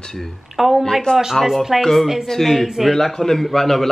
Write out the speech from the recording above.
Oh my gosh, this place is amazing. We're like on a, right now we're